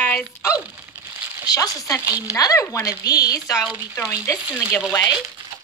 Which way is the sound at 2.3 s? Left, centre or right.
Left.